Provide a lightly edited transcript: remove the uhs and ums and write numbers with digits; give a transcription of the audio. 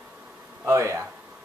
Oh yeah.